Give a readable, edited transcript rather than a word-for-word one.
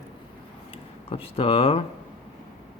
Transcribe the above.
갑시다.